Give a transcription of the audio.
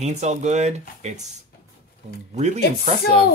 Paint's all good. It's really impressive.